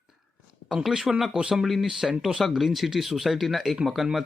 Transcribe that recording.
અંકલેશ્વરના કોસંબડીની Sentosa green city સોસાયટીના એક મકાનમાં.